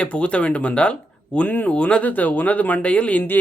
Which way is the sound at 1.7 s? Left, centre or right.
Left.